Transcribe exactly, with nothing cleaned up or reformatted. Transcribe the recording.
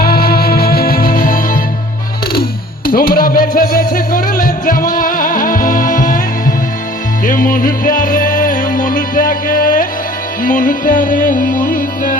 তোমরা বেছে বেছে করলে জামাই, এ মনটা রে মনটাকে, মনটা রে মনটা।